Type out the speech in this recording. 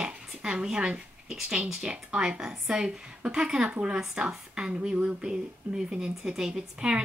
And we haven't exchanged yet either. So we're packing up all our stuff and we will be moving into David's parents'